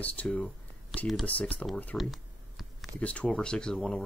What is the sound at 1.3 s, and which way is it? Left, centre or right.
Speech, left.